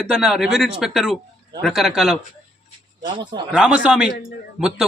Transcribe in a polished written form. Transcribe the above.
పెద్దన్న revenue inspector, రకరకాల రామస్వామి మొత్తం.